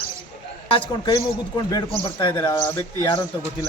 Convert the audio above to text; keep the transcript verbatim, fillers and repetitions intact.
ಹಚ್ಕೊಂಡು ಕೈ ಮುಗಿದ್ಕೊಂಡು ಬೇಡ್ಕೊಂಡು ಬರ್ತಾ ಇದ್ದಾರೆ. ಆ ವ್ಯಕ್ತಿ ಯಾರು ಅಂತ ಗೊತ್ತಿಲ್ಲ.